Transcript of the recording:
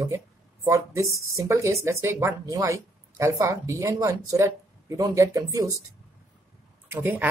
Okay, for this simple case, let's take 1 mu I alpha dn1 so that you don't get confused. Okay,